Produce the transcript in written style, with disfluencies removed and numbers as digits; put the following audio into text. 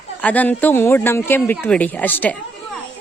ಅದಂತೂ ಮೂಢನಂಬಿಕೆ ಬಿಟ್ಬಿಡಿ ಅಷ್ಟೇ.